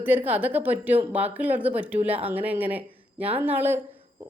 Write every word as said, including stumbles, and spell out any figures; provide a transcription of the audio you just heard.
അതൊക്കെ പറ്റും, ബാക്കിയുള്ളവർക്ക് പറ്റൂല, അങ്ങനെ അങ്ങനെ. ഞാൻ നാളെ.